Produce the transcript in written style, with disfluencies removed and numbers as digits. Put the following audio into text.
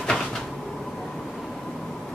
(no speech)